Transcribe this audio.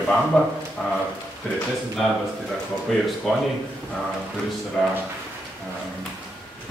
Bamba. Trečiasis darbas tai yra Kvapai ir skoniai, kuris yra.